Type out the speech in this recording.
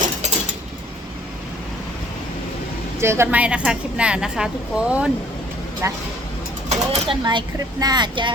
เจอกันใหม่นะคะ คลิปหน้านะคะ ทุกคน นะ เจอกันใหม่คลิปหน้าจ้า